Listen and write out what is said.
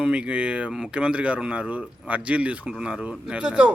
మీకు ముఖ్యమంత్రి గారు ఉన్నారు, అర్జీలు తీసుకుంటున్నారు.